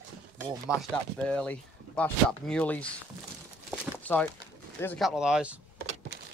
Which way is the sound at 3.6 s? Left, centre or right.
Centre.